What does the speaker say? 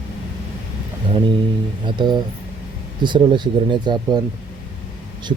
आणि आता तिसरं लसीकरण याचं आपण.